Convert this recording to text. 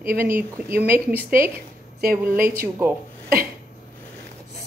Even you make mistake, they will let you go.